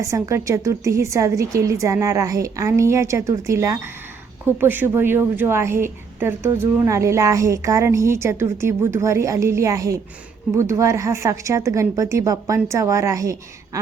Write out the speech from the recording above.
संकट चतुर्थी ही साजरी केली जाणार आहे आणि या चतुर्थीला खूप शुभ योग जो आहे तर तो जुळून आलेला आहे, कारण ही चतुर्थी बुधवारी आलेली आहे. बुधवार हा साक्षात गणपती बाप्पांचा वार आहे.